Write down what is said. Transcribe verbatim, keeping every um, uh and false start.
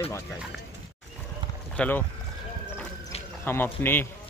माता दी। चलो हम अपनी।